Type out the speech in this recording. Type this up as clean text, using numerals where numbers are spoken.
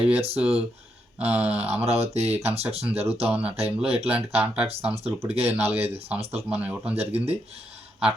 Years Amaravati construction జరుగుతూ ఉన్న టైంలో ఇట్లాంటి కాంట్రాక్ట్ సంస్థలు ఇప్పటికే 4-5 సంస్థలకు మనం ఇవ్వటం జరిగింది.